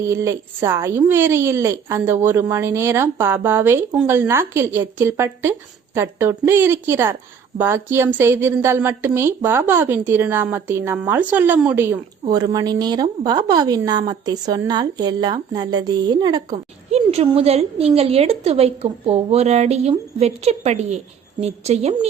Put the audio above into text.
இல்லை, சாயும் வேறு இல்லை. அந்த ஒரு மணி நேரம் பாபாவே உங்கள் நாக்கில் எச்சில் பட்டு கட்டுண்டு இருக்கிறார். பாக்கியம் செய்திருந்தால் மட்டுமே பாபாவின் திருநாமத்தை நம்மால் சொல்ல முடியும். ஒரு மணி நேரம் பாபாவின் நாமத்தை சொன்னால் எல்லாம் நல்லதே நடக்கும். இன்று முதல் நீங்கள் எடுத்து வைக்கும் ஒவ்வொரு அடியும் வெற்றிப்படியே. நிச்சயம்.